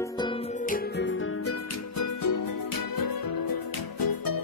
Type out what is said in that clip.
(no speech)